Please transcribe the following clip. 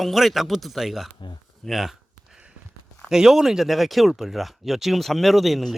동그랗게 딱 붙었다 이거. 예. 요거는 이제 내가 키울 버리라. 요 지금 3매로 돼 있는 거.